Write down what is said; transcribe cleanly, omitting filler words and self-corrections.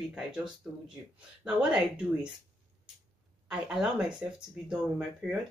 Week I just told you. Now what I do is I allow myself to be done with my period.